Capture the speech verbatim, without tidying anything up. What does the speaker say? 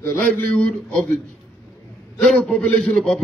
The livelihood of the general population of Papua.